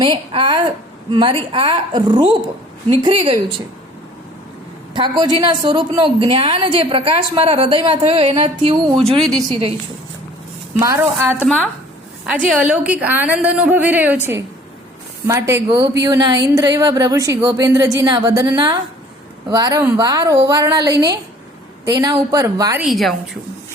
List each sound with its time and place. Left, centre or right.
0.0 s a woman's voice: right
4.9 s a woman's voice: centre
10.8 s a woman's voice: centre
22.8 s a woman's voice: centre